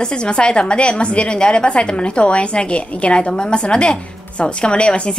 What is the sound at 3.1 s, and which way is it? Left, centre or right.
A woman's voice, left.